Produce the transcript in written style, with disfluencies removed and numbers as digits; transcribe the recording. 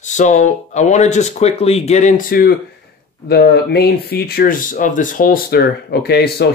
So I want to just quickly get into the main features of this holster. Okay, so